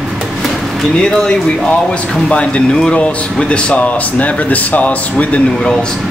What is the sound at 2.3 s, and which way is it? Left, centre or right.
Speech, centre.